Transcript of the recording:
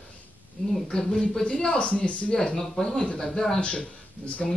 Ну, как бы не потерял с ней связь, но, понимаете, тогда раньше с